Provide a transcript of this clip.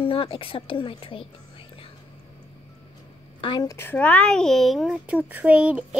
Not accepting my trade right now. I'm trying to trade.